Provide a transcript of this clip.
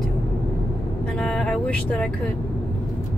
Do. And I wish that I could.